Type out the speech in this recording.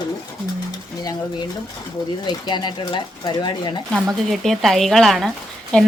ഇനി ഞങ്ങൾ വീണ്ടും പുതിയത് വെക്കാനായിട്ടുള്ള പരിപാടിയാണ്. നമുക്ക് കിട്ടിയ തൈകളാണ്.